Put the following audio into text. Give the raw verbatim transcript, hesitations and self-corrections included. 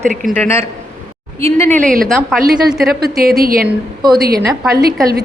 காத்திருக்கின்றனர். இந்த நிலையில தான் பள்ளிகள் திறப்பு தேதி எப்போது என பள்ளி கல்வி.